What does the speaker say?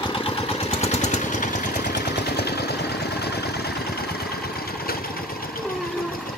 (no speech)